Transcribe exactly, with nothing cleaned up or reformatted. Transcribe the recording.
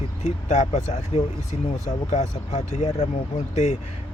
สิทธิตาปัสสะโยอิสิโนสาวกาสัพพาชยรโมพนเต